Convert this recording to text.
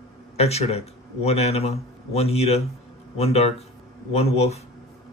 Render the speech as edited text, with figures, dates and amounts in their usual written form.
Extra deck, 1 Anima, 1 Hiita, 1 Dark, 1 Wolf.